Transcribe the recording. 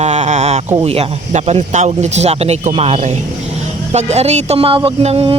Kuya. Dapat tawag nito sa akin ay kumare. Pag ari tumawag ng